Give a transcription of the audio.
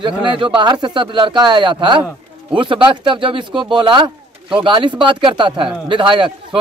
जखने जो बाहर से सब लड़का आया था उस वक्त तब जब इसको बोला तो गाली से बात करता था विधायक।